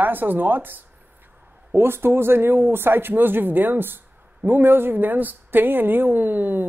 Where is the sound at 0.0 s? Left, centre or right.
Right.